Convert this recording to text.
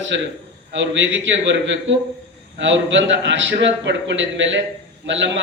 Sir ಅವ್ರ ವೇದಿಕೆಗೆ ಬರಬೇಕು. ಅವ್ರು ಬಂದು ಆಶೀರ್ವಾದ ಪಡ್ಕೊಂಡಿದ್ಮೇಲೆ ಮಲ್ಲಮ್ಮ.